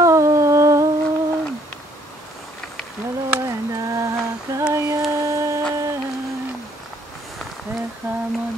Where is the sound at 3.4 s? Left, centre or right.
Right.